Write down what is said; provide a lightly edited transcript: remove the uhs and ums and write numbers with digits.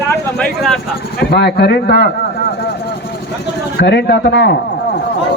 మా కరెంట్ అతను.